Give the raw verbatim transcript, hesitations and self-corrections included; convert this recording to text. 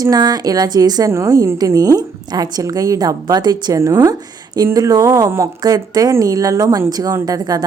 ఇలా చేశాను ఇంటిని. యాక్చువల్గా ఈ డబ్బా తెచ్చాను. ఇందులో మొక్క ఎత్తే నీళ్ళల్లో మంచిగా ఉంటుంది కదా.